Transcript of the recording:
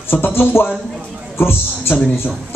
So, 3 buwan, cross-examination.